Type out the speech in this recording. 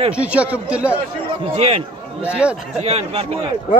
كي جاكم الدلاع؟ مزيان. مزيان. مزيان تبارك الله.